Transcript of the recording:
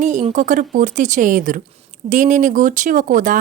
ఇంకొకరు పూర్తి చేయుదురు. దీనిని గూర్చి ఒక.